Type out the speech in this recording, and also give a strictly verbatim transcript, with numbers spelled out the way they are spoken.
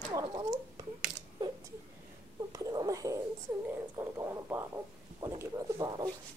Water bottle, poop, empty. I'm gonna put it on my hands and then it's gonna go on a bottle. I'm gonna get rid of the bottle.